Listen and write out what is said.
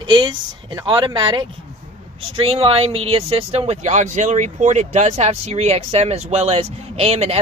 Is an automatic streamlined media system with your auxiliary port. It does have SiriusXM as well as AM and